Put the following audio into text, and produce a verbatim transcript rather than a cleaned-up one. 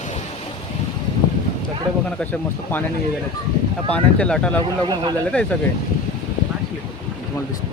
सगळे बघा ना, कशा मस्त पाण्याने हे झाले. त्या पाण्याच्या लाटा लागून लागून हो झाले हे सगळे. तुम्हाला दिसत.